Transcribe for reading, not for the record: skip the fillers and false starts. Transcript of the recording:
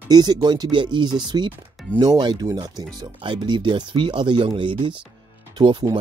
Is it going to be an easy sweep? No, I do not think so. I believe there are three other young ladies, two of whom